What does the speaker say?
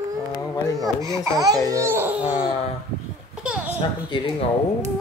À, không phải đi ngủ chứ sao kỳ vậy? À, sao không chịu đi ngủ?